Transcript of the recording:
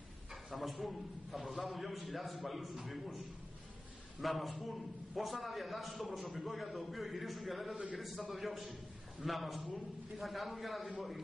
Θα μας πούν, θα προσλάβουν 2.500 υπαλλήλους στους Δήμους. Να μας πούν πώς θα αναδιατάξουν το προσωπικό για το οποίο γυρίζουν και λένε ότι ο Κυρίτσης θα το διώξει. Να μας πούν τι θα κάνουν για να